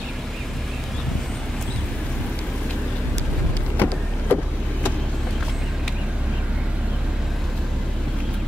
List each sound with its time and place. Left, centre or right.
3.7 s vehicle: left